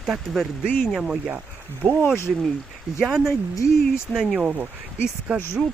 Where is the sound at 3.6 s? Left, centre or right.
Left.